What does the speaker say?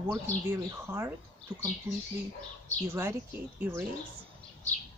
Working very hard to completely eradicate, erase.